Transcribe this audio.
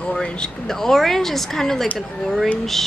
Orange. The orange is kind of like an orange.